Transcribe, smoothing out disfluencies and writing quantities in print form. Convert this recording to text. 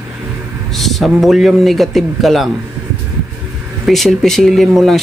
Sa volume negative ka lang. Pisil-pisilin mo lang.